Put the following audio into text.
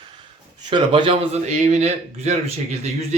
Şöyle bacağımızın eğimini güzel bir şekilde.